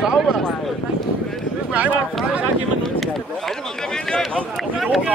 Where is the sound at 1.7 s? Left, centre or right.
Right.